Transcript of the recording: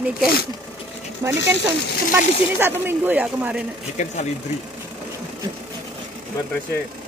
Niken. Mbak Niken sempat di sini satu minggu ya kemarin. Niken Salindri. Bukan Rese.